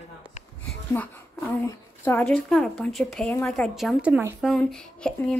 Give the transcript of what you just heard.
No, so I just got a bunch of pain. Like I jumped and my phone hit me.